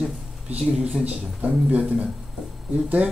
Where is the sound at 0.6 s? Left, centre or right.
Right.